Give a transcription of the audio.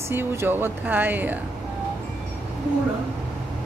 燒咗個梯啊！